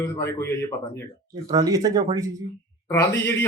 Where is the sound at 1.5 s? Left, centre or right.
Centre.